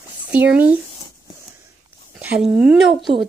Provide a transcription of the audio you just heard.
Fear Me. Have no clue what